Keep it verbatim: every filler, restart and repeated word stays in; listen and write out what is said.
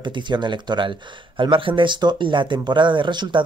Repetición electoral. Al margen de esto, la temporada de resultados.